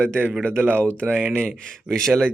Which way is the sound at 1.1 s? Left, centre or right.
Left.